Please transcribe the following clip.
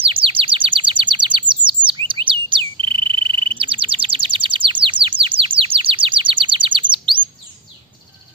(no speech)